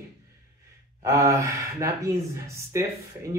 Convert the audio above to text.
Not being stiff in